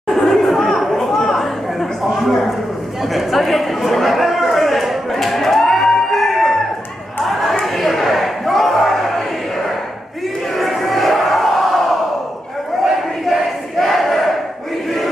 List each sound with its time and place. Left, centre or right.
0.1 s chatter: centre
3.1 s a sound: centre
7.2 s chatter: centre
7.6 s a sound: centre
10.6 s crowd: centre
13.3 s battle cry: centre